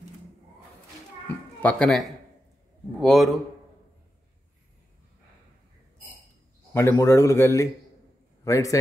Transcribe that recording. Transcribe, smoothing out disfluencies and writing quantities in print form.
పక్కనే బోరు, మళ్ళీ 3 అడుగులు గల్లీ, రైట్ సైడ్.